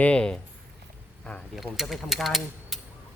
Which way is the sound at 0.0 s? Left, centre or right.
Centre.